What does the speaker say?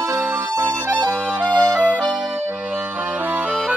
(no speech)